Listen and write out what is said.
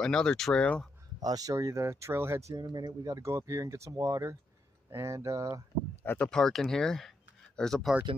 Another trail. I'll show you the trailheads here in a minute. We got to go up here and get some water. And at the parking here, there's a parking.